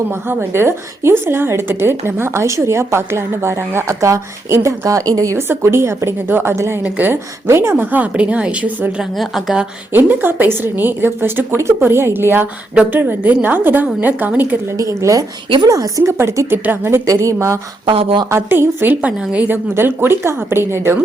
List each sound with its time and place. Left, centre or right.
0.1 s a woman's voice: right
5.4 s a woman's voice: right
9.0 s a woman's voice: centre
9.9 s a woman's voice: right
14.8 s a woman's voice: right
17.8 s speech: right
18.3 s a woman's voice: right
19.7 s a woman's voice: right